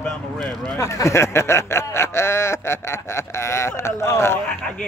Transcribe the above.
Alabama red, right? Oh, I